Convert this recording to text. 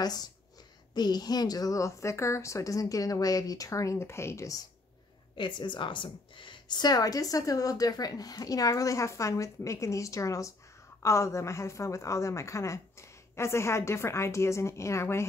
The hinge is a little thicker, so it doesn't get in the way of you turning the pages. It's awesome. So I did something a little different. You know, I really have fun with making these journals. All of them. I had fun with all of them. I kind of, as I had different ideas, and I went